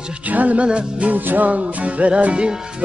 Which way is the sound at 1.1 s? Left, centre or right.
Right.